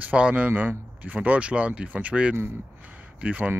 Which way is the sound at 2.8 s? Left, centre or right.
Right.